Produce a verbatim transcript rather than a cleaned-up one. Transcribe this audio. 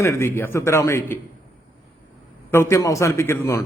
എഴുതിയിരിക്കുക സിദ്ധരാമയ്യക്ക്, ദൗത്യം അവസാനിപ്പിക്കരുതെന്ന്.